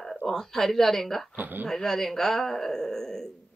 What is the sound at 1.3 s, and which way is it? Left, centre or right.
Speech, right.